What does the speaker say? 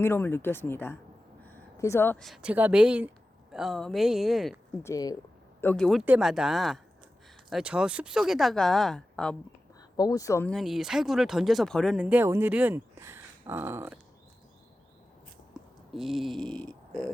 경이로움을 느꼈습니다. 그래서 제가 매일 이제 여기 올 때마다 저 숲속에다가 먹을 수 없는 이 살구를 던져서 버렸는데 오늘은 이